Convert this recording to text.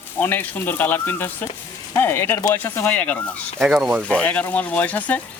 অনেক সুন্দর colour print আসছে। হ্যাঁ, এটার বয়স আছে ভাই 11 মাস। 11 মাস বয়স। 11 মাস বয়স আছে।